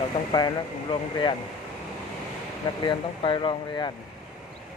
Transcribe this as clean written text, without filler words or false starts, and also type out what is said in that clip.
เราต้องไปโรงเรียน นักเรียนต้องไปโรงเรียน